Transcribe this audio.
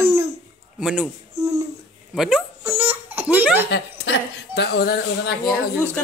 मनु। मनु। मनु? मनु? ते ओह्दा नांऽ केह् ऐ? उसका।